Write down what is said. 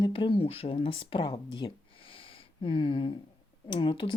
Не примушує насправді. Тут,